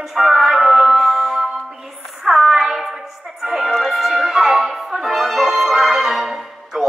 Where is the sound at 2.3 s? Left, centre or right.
Centre.